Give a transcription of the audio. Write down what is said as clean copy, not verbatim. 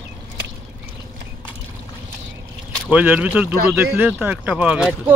শৈলের ভিতর দুটো দেখলে তা একটা পাওয়া গেছে।